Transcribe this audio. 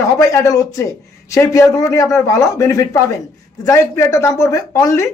হবাই adult হচ্ছে, সেই পেয়ারগুলো নিয়ে আপনার ভালো বেনিফিট পাবেন। যাই হোক, পেয়ারটার দাম পড়বে অনলি।